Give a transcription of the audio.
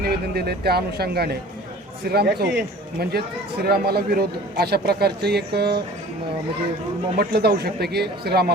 निवेदन दिले त्या अनुषंगाने श्रीराम चौक म्हणजेच श्रीरामाला विरोध अशा प्रकारचे एक म्हणजे म्हटलं जाऊ शकतं की श्रीरामाला.